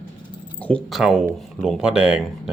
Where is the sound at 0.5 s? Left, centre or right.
Centre.